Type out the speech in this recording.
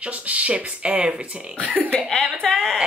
Just shapes everything. Everything.